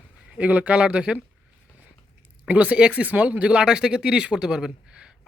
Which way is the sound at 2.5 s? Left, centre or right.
Right.